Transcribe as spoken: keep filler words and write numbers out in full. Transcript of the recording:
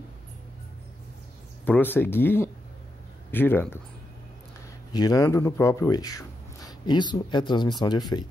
Prosseguir girando. Girando no próprio eixo. Isso é transmissão de efeito.